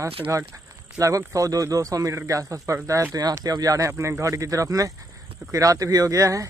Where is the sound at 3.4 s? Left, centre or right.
Right.